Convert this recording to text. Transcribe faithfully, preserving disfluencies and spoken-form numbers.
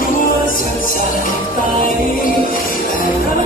ว่าจะจากไป แต่รัก